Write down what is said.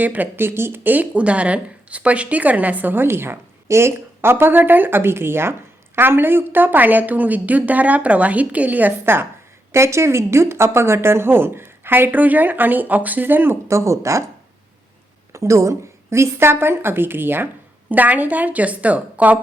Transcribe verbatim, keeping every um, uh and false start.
प्रत्येकी एक उदाहरण स्पष्टीकरणासह लिहा. एक. अपघटन अभिक्रिया. आम्लयुक्त पाण्यातून विद्युतधारा प्रवाहित केली असता त्याचे विद्युत अपघटन होऊन हायड्रोजन आणि ऑक्सिजन मुक्त होतात. दोन. विस्थापन अभिक्रिया. दाणेदार जस्त कॉपर.